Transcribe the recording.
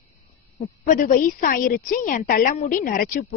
30 வயசு ஆயிருச்சு, என் தலைமுடி நரைச்சு.